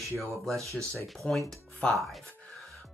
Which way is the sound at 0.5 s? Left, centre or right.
Right.